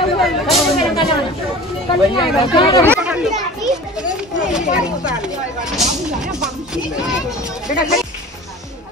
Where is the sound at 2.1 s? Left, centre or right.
Centre.